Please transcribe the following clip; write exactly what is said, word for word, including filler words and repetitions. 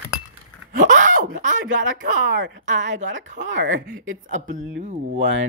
Oh! I got a car! I got a car! It's a blue one.